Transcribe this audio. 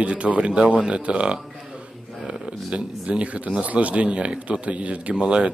Едет во Вриндаван, это для них это наслаждение, и кто-то едет в Гималаи,